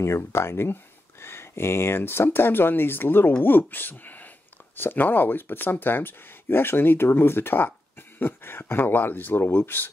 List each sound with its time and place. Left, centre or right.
0.0 s speech: left